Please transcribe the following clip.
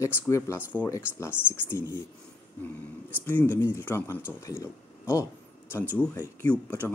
X square plus 4x plus 16 hi splitting the middle term khan a chawh theih loh. Aw, chhan chu hei cube atanga.